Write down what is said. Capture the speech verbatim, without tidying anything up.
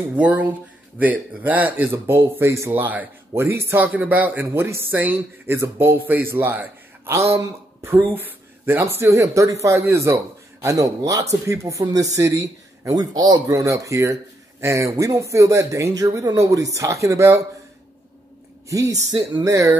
World that that is a bold-faced lie. What he's talking about and what he's saying is a bold-faced lie. I'm proof that I'm still here. I'm thirty-five years old. I know lots of people from this city, and we've all grown up here, and we don't feel that danger. We don't know what he's talking about. He's sitting there.